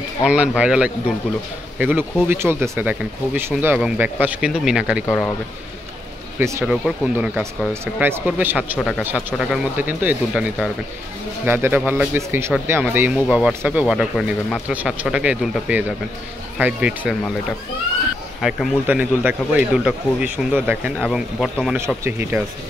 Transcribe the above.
Online viral দুলগুলো, এগুলো খুবই চলতেছে দেখেন, খুবই সুন্দর। এবং ব্যাকপাশ কিন্তু মিনাকারি করা হবে, ক্রিস্টালের উপর কুন্দনের কাজ করা হচ্ছে। প্রাইস পড়বে 700 টাকা। 700 টাকার মধ্যে কিন্তু এই দুলটা নিতে পারবেন। যাদের এটা ভালো লাগবে স্ক্রিনশট দিয়ে আমাদের ইমো বা হোয়াটসঅ্যাপে অর্ডার করে নেবেন। মাত্র 700 টাকা এই দুলটা পেয়ে যাবেন। 5 বিটসের মাল এটা। আর একটা মুলতানি দুল দেখাবো। এই দুলটা খুবই সুন্দর দেখেন, এবং বর্তমানে সবচেয়ে হিটে আছে।